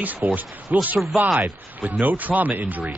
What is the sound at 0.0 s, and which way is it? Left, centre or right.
Speech, right.